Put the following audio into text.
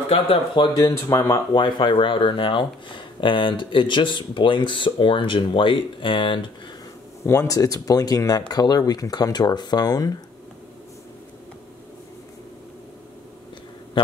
I've got that plugged into my Wi-Fi router now, and it just blinks orange and white, and once it's blinking that color, we can come to our phone. Now